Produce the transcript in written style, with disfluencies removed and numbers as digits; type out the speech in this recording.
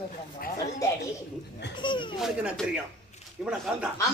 சொல்லு டாடி. இவனுக்கு நான் தெரியும், இவனை கலந்தான்.